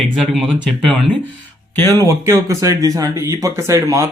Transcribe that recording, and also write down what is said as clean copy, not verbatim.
ఎగ్జాక్ట్గా మొత్తం చెప్పేవాడిని. కేవలం ఒకే ఒక్క సైడ్ తీసానంటే ఈ పక్క సైడ్ మాత్రం.